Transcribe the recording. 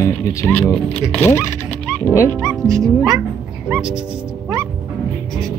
Get you to go. What? What? What?